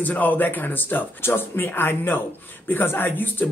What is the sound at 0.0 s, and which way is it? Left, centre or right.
A man's voice, left.